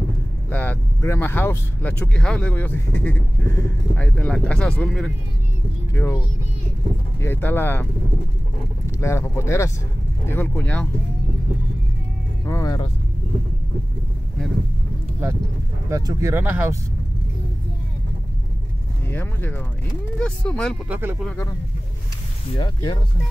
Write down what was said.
La Grandma House, la Chucky House, le digo yo, sí. Ahí está en la casa azul, miren. Y ahí está la de las popoteras, dijo el cuñado. No me raza. Miren, la Chucky Rana House. Y hemos llegado. Inga su madre, el putazo que le puso el carro. Ya, qué raza.